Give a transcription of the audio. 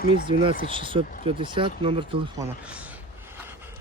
Місць, 12650, номер телефона.